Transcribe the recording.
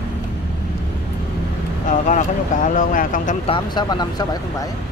Con nào có nhu cầu alo nha, 088 635 6707.